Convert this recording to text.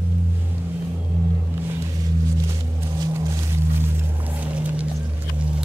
(no speech)